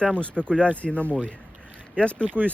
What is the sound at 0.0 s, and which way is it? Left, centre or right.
Speech, left.